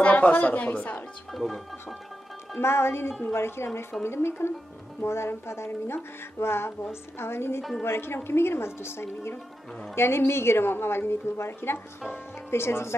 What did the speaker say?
خودت نمی سوال چی؟ بگو. خب، من اولین عید مبارکی رو همراه فامیل می‌کنم، مادرم، پدرم، اینا، و باز اولین عید مبارکی رو که می‌گیرم از دوستان می‌گیرم، یعنی می‌گیرم اولین عید مبارکی رو پیش از.